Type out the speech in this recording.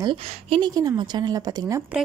இன்றைக்கி நம்ம சேனலில் பார்த்தீங்கன்னா.